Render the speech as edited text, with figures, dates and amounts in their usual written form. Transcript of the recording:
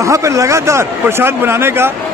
यहाँ पे लगातार प्रसाद बनाने का।